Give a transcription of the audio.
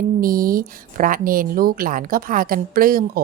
นี้ พระเณรลูกหลานก็พากันปลื้ม